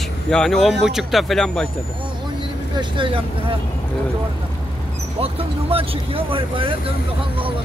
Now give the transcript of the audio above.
Yani 10.30'da falan başladı. 10.25'te yandı. Ha. Evet. Baktım duman çıkıyor böyle, dedim Allah Allah.